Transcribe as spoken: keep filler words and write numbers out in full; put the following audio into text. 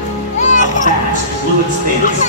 A fast, fluid stance.